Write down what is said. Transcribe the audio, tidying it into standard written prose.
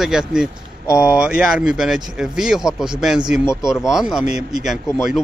A járműben egy V6-os benzinmotor van, ami igen komoly.